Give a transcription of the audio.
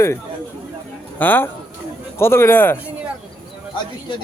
হ্যাঁ, কত করে?